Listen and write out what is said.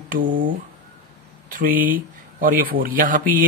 2 3 और ये 4। यहाँ पे ये।